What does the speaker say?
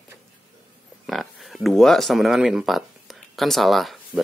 Nah, 2 sama dengan min 4. Kan salah.